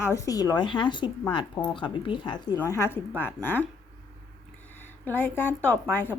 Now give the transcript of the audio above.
เอา450 บาทพอค่ะพี่ๆค่ะ450 บาทนะ รายการต่อไปค่ะ